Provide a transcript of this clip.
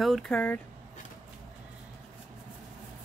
Code card.